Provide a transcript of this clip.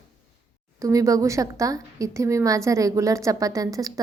तुम्ही बघू शकता, इथे मी माझा रेग्युलर चपात्यांचाच.